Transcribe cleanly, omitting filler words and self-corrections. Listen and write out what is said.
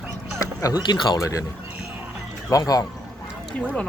อ้าวคือกินข้าวเลยเดี๋ยวนี้ รองท้อง หิวเหรอ